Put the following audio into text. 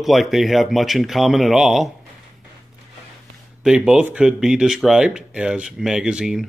Like they have much in common at all. They both could be described as magazine